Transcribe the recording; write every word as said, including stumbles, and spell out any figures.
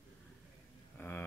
Uh,